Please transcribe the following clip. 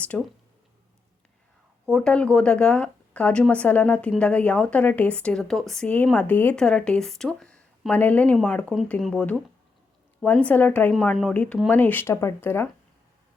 ಹೋಟೆಲ್ಗೆ ಹೋದಾಗ ಕಾಜು ಮಸಾಲಾನ ತಿಂದಾಗ ಯಾವ ಥರ ಟೇಸ್ಟ್ ಇರುತ್ತೋ ಸೇಮ್ ಅದೇ ಥರ ಟೇಸ್ಟು ಮನೆಯಲ್ಲೇ ನೀವು ಮಾಡ್ಕೊಂಡು ತಿನ್ಬೋದು. ಒಂದು ಸಲ ಟ್ರೈ ಮಾಡಿ ನೋಡಿ, ತುಂಬಾ ಇಷ್ಟಪಡ್ತೀರ.